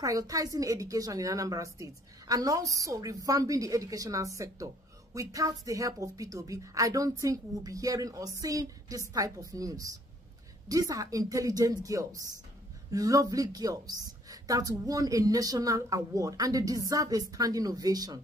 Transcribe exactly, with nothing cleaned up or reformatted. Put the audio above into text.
Prioritizing education in Anambra State and also revamping the educational sector. Without the help of Peter Obi, I don't think we will be hearing or seeing this type of news. These are intelligent girls, lovely girls that won a national award, and they deserve a standing ovation.